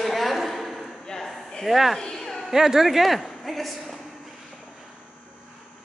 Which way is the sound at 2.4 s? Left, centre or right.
Centre.